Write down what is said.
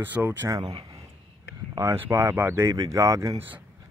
Soul Channel are inspired by David Goggins.